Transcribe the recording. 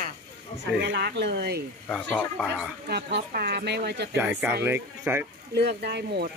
สัญลักษณ์เลย กระเพาะปลา กระเพาะปลาไม่ว่าจะเป็น ใหญ่กลางเล็กไซส์ เลือกได้หมด